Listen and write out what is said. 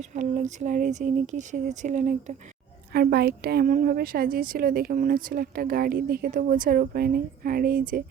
ভালো লাগছিল। আর এই যে ইনি কি সেজেছিলেন একটা, আর বাইকটা এমনভাবে সাজিয়েছিল দেখে মনে হচ্ছিলো একটা গাড়ি, দেখে তো বোঝার উপায় নেই। আর এই যে।